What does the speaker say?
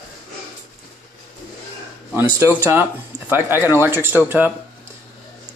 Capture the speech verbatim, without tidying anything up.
On the stovetop, if I, I got an electric stovetop,